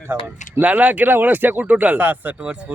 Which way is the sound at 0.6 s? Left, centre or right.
Right.